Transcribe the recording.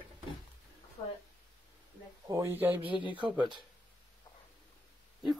All your games in your cupboard. You've